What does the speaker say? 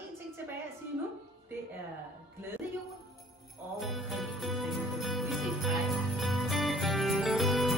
En ting tilbage at sige nu, det er glædelig jul og rigtig god. Vi ses, hej.